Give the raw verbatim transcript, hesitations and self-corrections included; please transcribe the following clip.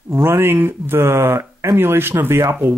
running the emulation of the Apple.